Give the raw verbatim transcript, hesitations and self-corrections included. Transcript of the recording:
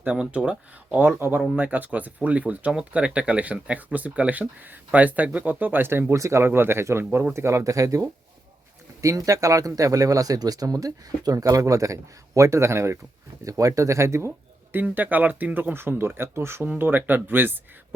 তেমন চওড়া, all over অন্যায় কাজ করা আছে, ফুললি ফুল চমৎকার একটা collection, exclusive collection. Price থাকবে কত? প্রাইসটা আমি বলছি, কালারগুলো দেখাই। চলেন পরবর্তী কালার দেখাই দিব। তিনটা কালার কিন্তু অ্যাভেলেবেল আছে এই ড্রেসটার মধ্যে। চলুন কালারগুলো দেখাই। হোয়াইটটা দেখান এবার একটু, এই যে হোয়াইটটা দেখাই দিব। তিনটা কালার তিন রকম সুন্দর, এত সুন্দর একটা ড্রেস।